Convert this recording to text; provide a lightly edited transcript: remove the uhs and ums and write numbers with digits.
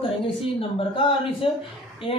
करेंगे इसी नंबर का और इसे